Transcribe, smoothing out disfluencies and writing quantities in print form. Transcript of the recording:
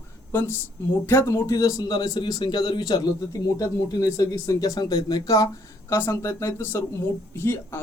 पण मोठ्यात मोठी जर समजा नैसर्गिक संख्या जर विचारलं तर ती मोठ्यात मोठी नैसर्गिक संख्या सांगता येत नाही. का का सांगता येत नाही? तर सर ही.